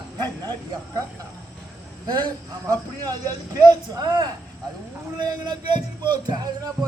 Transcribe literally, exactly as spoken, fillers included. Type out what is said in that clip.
என்னடி அக்கா ஆ? அப்படின்னு அது அது பேசும். ஆ. அது ஊர்ல எங்கன்னா பேசிட்டு போச்சு. பேசுனா.